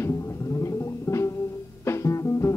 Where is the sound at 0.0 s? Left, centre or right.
Left.